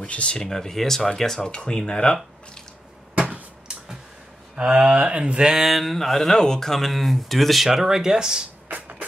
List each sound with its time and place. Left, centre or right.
0.0 s speech: left
0.4 s speech: centre
3.2 s a sound: right
4.6 s speech: right
5.5 s speech: centre
8.6 s music: right